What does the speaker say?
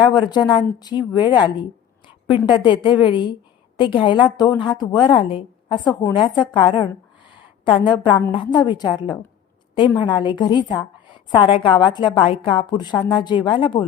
वर्जनांची वेळ आली. पिंड देतेवेळी ते घ्यायला दोन हात वर आले. असं होण्याचं कारण त्यानं ब्राह्मणांना विचारलं. ते म्हणाले, घरी जा, साऱ्या गावातल्या बायका पुरुषांना जेवायला बोलव.